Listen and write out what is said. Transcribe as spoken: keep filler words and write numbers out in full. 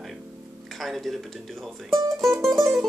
I kind of did it but didn't do the whole thing.